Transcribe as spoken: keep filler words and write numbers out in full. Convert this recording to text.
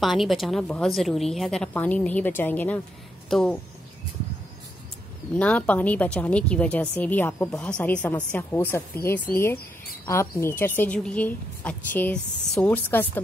पानी बचाना बहुत ज़रूरी है। अगर आप पानी नहीं बचाएंगे ना तो ना पानी बचाने की वजह से भी आपको बहुत सारी समस्या हो सकती है। इसलिए आप नेचर से जुड़िए, अच्छे सोर्स का इस्तेमाल।